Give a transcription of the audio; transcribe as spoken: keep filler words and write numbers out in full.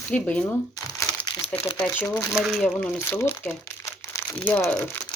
Хлібину. Ось таке печиво. Марія, воно не солодке. Я